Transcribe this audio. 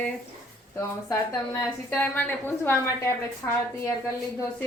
તો સાતમના શીતળામાને પૂજવા માટે આપણે થાળ તૈયાર કરી લીધો છે.